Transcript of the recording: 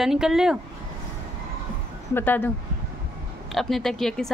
निकल रहे हो? बता दो अपने तकिया के साथ।